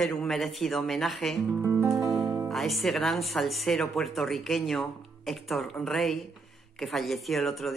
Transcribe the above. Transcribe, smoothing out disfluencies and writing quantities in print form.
Un merecido homenaje a ese gran salsero puertorriqueño Héctor Rey, que falleció el otro